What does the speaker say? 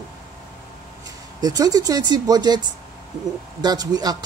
The 2020 budget that we are